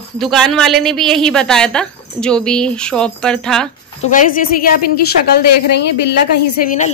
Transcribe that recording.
दुकान वाले ने भी यही बताया था जो भी शॉप पर था। तो गाइस जैसे कि आप इनकी शक्ल देख रही हैं, बिल्ला कहीं से भी ना।